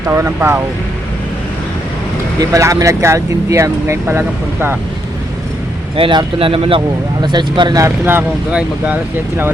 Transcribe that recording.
Tawanan pa ako. Hindi pala kami nagkaintindihan. Ngayon pala ang punta. Ngayon, narito na naman ako. Alas 6 pa rin, narito na ako. Hanggang ngayon, mag-alas 7 na.